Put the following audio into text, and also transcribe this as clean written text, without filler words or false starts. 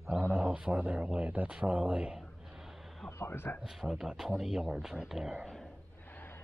I don't know how far they're away. That's probably... How far is that? That's probably about 20 yards right there.